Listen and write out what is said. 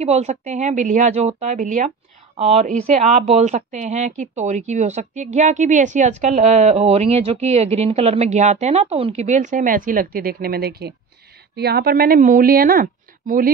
बोल सकते हैं, बिलिया जो होता है बिलिया, और इसे आप बोल सकते हैं कि तोरी की भी हो सकती है, घिया की भी ऐसी आजकल हो रही है जो कि ग्रीन कलर में घिया आते हैं ना, तो उनकी बेल सेम ऐसी लगती है देखने में। देखिए तो यहाँ पर मैंने मूली है ना, मूली।